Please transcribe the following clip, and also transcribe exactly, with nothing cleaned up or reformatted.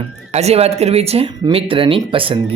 આજે વાત કરવી છે મિત્રની પસંદગી.